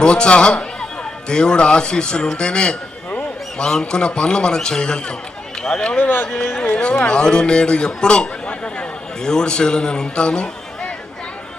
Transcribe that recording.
ప్రోత్సాహం, దేవుడు ఆశీస్సులు ఉంటేనే మనం అనుకున్న పనులు మనం చేయగలుగుతాం. సో నాడు నేడు ఎప్పుడు దేవుడి సేవలో నేను ఉంటాను.